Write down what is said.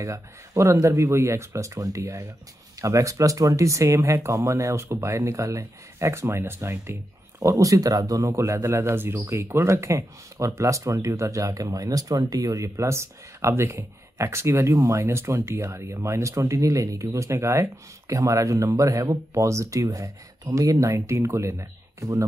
आएगा और अंदर भी वही x plus 20 आएगा। अब x plus 20 same है, कॉमन है, उसको बाहर निकाल लें, x minus 19, और उसी तरह दोनों को लहदा लहदा 0 के इक्वल रखें और प्लस 20 उधर जाके माइनस 20 और ये प्लस। अब देखें x की वैल्यू माइनस 20 आ रही है, माइनस 20 नहीं लेनी क्योंकि उसने कहा है कि हमारा जो नंबर है वो पॉजिटिव है, तो हमें ये 19 को लेना है कि वो।